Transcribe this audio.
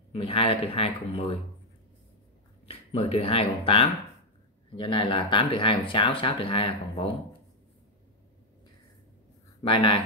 12 là trừ 2 còn 10. 10 trừ 2 còn 8. Chỗ này là 8 trừ 2 còn 6, 6 trừ 2 là còn 4. Bài này.